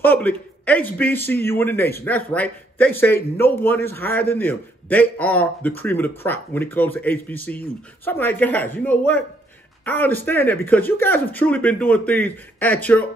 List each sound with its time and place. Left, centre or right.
0.0 s a man's voice: centre